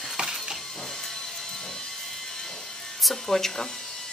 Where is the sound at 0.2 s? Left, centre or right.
Right.